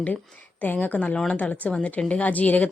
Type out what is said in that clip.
തേങ്ങ ഒക്കെ നല്ലോണം തിളച്ച് വന്നിട്ടുണ്ട്. ആ ജീരക.